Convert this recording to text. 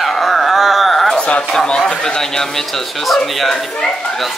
Bir saattir Maltepe'den gelmeye çalışıyoruz. Şimdi geldik. Biraz.